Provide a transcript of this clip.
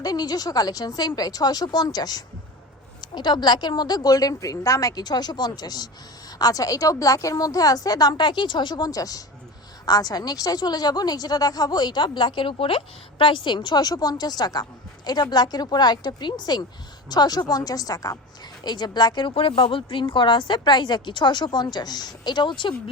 নিজস্ব collection, same price 650। এটাও ব্ল্যাকের মধ্যে গোল্ডেন প্রিন্ট, দাম একই 650। আচ্ছা, এটাও ব্ল্যাকের মধ্যে আছে, দামটা একই 650। আচ্ছা, নেক্সটটাই চলে যাব। নেক্সট যেটা দেখাবো এটা ব্ল্যাকের উপরে, প্রাইস সেম 650 টাকা। এটা ব্ল্যাকের উপরে আরেকটা প্রিন্ট, সেম 650 টাকা। এই যে ব্ল্যাকের উপরে বাবল প্রিন্ট করা আছে, প্রাইস একই 650। এটা হচ্ছে।